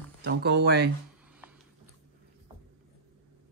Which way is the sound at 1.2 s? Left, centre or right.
Centre.